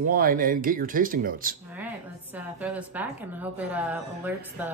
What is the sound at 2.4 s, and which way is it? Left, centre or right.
A woman's voice, centre.